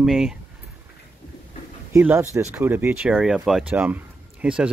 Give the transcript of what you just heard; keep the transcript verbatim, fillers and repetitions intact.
Me. He loves this Kuta Beach area, but um, he says.